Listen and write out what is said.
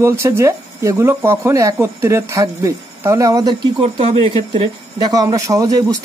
বলছে যে এগুলো কখন একত্রে থাকবে। তাহলে আমাদের কি করতে হবে এক্ষেত্রে? দেখো, আমরা সহজেই বুঝতে